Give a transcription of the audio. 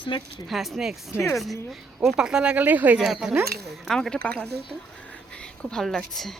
হ্যাঁ, snake snake. ওর পাতা লাগালেই হয়ে যায় তো না? আমাকে একটা পাতা দাও তো, খুব ভালো লাগছে।